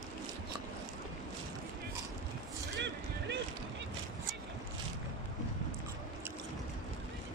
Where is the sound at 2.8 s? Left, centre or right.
Right.